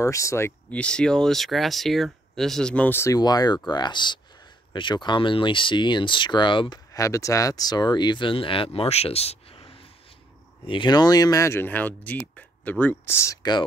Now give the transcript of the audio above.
Like, you see all this grass here? This is mostly wiregrass, which you'll commonly see in scrub habitats or even at marshes. You can only imagine how deep the roots go.